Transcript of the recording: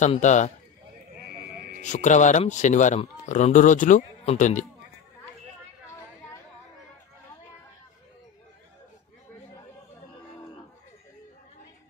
సంత శుక్రవారం, శనివారం 2 రోజులు ఉంటుంది.